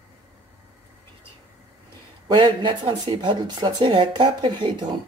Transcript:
Voilà البنات غنسيب هاد البصلتين هكا après نحيدهم.